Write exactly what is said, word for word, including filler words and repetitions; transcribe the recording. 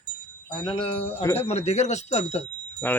Final అంటే మన దగ్గరకు వస్తే తగ్గుతుంది.